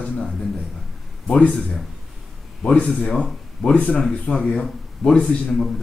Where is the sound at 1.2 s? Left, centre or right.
Left.